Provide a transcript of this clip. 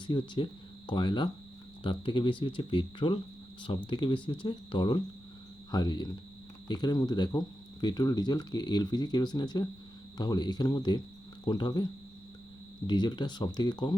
হচ্ছে কয়লা, তার থেকে বেশি হচ্ছে পেট্রোল, সব থেকে বেশি হচ্ছে তরল হাইড্রোজেন। এখানের মধ্যে দেখো petrol, diesel, LPG, kerosene আছে। তাহলে এখানের মধ্যে কোনটা হবে? ডিজেলটা সব থেকে কম।